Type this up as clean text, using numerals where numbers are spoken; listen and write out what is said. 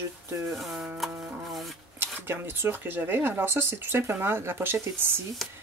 En garniture que j'avais. Alors ça, c'est tout simplement, la pochette est ici.